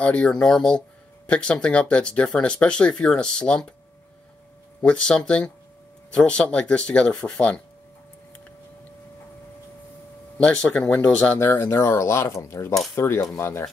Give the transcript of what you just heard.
Out of your normal. Pick something up that's different, especially if you're in a slump with something. Throw something like this together for fun. Nice looking windows on there, and there are a lot of them. There's about 30 of them on there.